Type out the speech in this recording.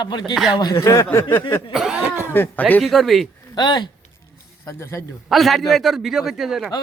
কি করবি? এই সাহায্য সাহায্য। আরে সাইড দিবে, তোর ভিডিও করতেছে না।